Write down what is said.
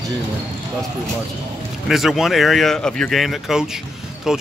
Gym, and that's pretty much it. And is there one area of your game that Coach told